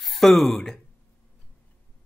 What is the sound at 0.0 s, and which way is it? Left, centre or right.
Speech, centre.